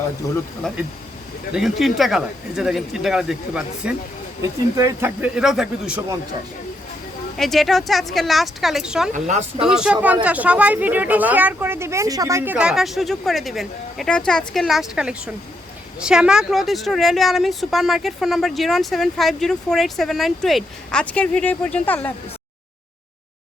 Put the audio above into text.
হলুদ কালার। দেখেন তিনটা কালার, এই যে দেখেন তিনটা কালার দেখতে পাচ্ছেন, এই তিনটাই থাকবে, এটাও থাকবে 250। এই যেটা হচ্ছে আজকে লাস্ট কালেকশন। আর last colour, 250। সবার একটা পছন্দের সবাই ভিডিওটি colour, share করে দিবেন, sea green colour। সবাইকে দেখার সুযোগ করে দিবেন। এটা হচ্ছে আজকের last collection. Shyama cloth store, railway Alamin super market, phone number 01750487928। আজকের ভিডিও পর্যন্ত, আল্লাহ হাফিজ।